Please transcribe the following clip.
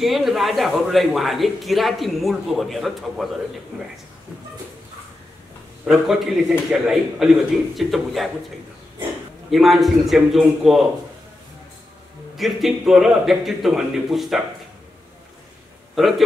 Chain राजाहरूलाई उहाँले किराँती मूलको भनेर ठोकुवा गरेर लेख्नु भएको छ र कतिले चाहिँ त्यसलाई अलिकति चित्त बुझाएको छैन। इमान सिंह चेम्जोङको कृतित्व र व्यक्तित्व भन्ने पुस्तक र त्यो।